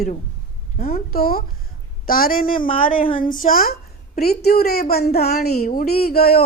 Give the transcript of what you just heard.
હા, તો તારે ને મારે હંસા પ્રીત્યુ રે બંધાણી, ઉડી ગયો.